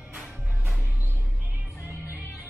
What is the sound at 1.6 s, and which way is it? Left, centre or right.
Music, right.